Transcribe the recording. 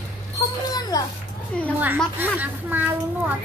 ធំលឿនឡើ ម៉ាត់ម៉ាត់ខ្មៅនោះ។